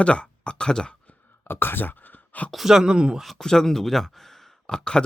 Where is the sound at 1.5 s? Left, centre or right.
Left.